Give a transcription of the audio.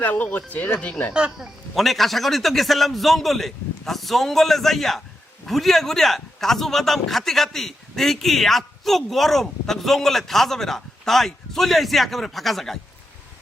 ব্যঙ্গ করছে, এটা ঠিক নয়। অনেক আশা করি তো গেছিলাম জঙ্গলে, তা জঙ্গলে যাইয়া ঘুরিয়া ঘুরিয়া কাজু বাদাম খাতি খাতি দেখি কি এত গরম, তা জঙ্গলে থা যাবে না, তাই চলে আইছি একেবারে ফাঁকা জায়গায়।